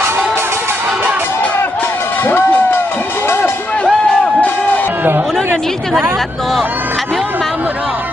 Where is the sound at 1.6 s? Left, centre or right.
Left.